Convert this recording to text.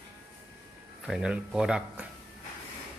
Final product.